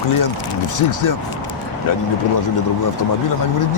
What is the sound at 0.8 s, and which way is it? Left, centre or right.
Speech, left.